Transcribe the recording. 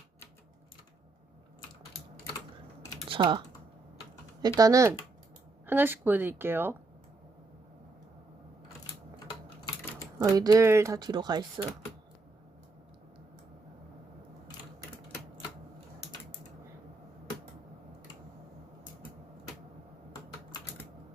자, 일단은 하나씩 보여드릴게요. 너희들 다 뒤로 가 있어.